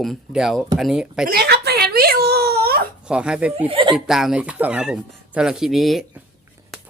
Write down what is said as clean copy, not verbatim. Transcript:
ผมเดี๋ยวอันนี้ไป ไหนครับ8 วิโอ้ ขอให้ไปติดตามใน TikTok นะครับผมสำหรับคลิปนี้